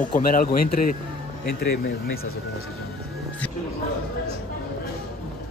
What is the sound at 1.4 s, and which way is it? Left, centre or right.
Speech, left.